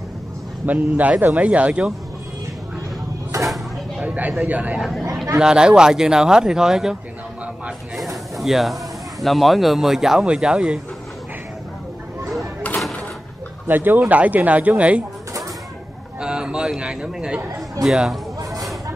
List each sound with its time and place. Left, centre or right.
0.7 s speech: right
4.0 s a sound: right
4.5 s speech: right
5.4 s speech: centre
8.4 s speech: centre
13.7 s speech: right
16.2 s a sound: centre
17.8 s speech: centre
18.4 s a sound: right